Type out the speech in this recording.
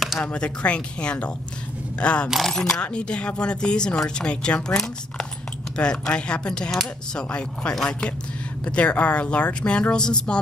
with a crank handle. You do not need to have one of these in order to make jump rings, but I happen to have it, so I quite like it. But there are large mandrels and small